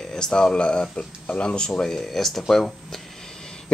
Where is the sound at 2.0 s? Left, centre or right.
Centre.